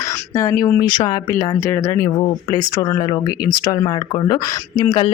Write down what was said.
ನೀವು ಮೀಶೋ ಆ್ಯಪ್ ಇಲ್ಲ ಅಂತ ಹೇಳಿದ್ರೆ ನೀವು ಪ್ಲೇಸ್ಟೋರಲ್ಲಿ ಹೋಗಿ ಇನ್ಸ್ಟಾಲ್ ಮಾಡಿಕೊಂಡು ನಿಮ್ಗೆ ಅಲ್ಲೇ.